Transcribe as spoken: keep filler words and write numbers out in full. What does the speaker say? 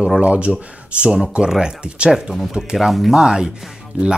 Orologio sono corretti. Certo, non toccherà mai la